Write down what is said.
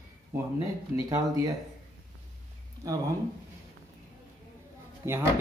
वो हमने निकाल दिया है। अब हम यहाँ पे।